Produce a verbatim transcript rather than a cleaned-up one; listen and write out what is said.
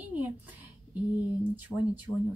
И ничего-ничего не